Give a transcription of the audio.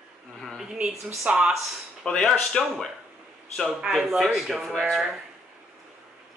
You need some sauce. Well, they are stoneware, so they're I love very good for that stoneware. sort.